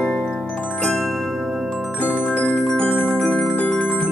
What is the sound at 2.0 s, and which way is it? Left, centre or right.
Keyboard, left.